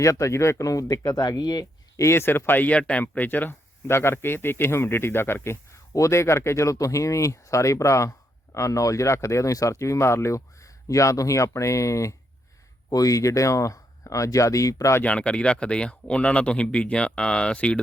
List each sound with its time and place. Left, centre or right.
0.0 s speech: left
2.0 s speech: left
15.0 s speech: centre